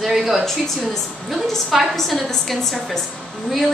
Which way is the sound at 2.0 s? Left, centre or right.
Centre.